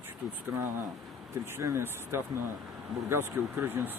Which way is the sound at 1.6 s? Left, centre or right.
Right.